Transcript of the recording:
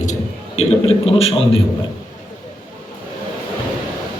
যায়, এ ব্যাপারে কোনো সন্দেহ নাই।